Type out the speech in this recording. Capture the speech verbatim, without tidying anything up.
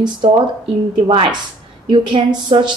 Installed in device. You can search.